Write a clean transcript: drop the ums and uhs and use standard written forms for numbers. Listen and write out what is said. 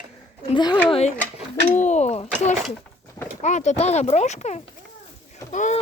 Давай. О, точно. А, то та заброшка? А,